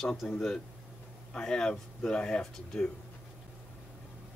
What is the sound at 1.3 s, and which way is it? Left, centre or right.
Speech, centre.